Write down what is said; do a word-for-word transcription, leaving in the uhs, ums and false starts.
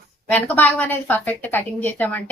వెనక భాగం అనేది పర్ఫెక్ట్ కటింగ్ చేసామంటే.